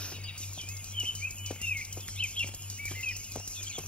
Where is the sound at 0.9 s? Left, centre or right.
Left.